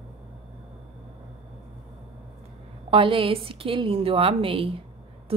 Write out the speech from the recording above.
Olha esse que lindo, eu amei.